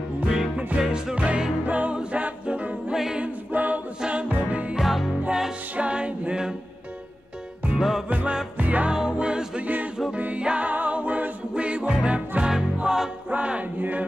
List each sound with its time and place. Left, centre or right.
0.7 s music: centre
1.1 s music: right
2.1 s a capella: right
2.9 s a capella: centre
3.2 s a capella: right
4.0 s music: right
4.7 s music: centre
5.8 s music: right
7.7 s music: centre
8.1 s music: right
8.9 s music: centre
9.6 s music: right; by 13.1 s centre
13.3 s music: right